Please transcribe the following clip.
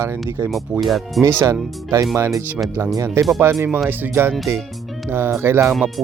Para hindi kayo mapuyat. Minsan, time management lang yan. Eh paano yung mga estudyante na kailangan mapuyat?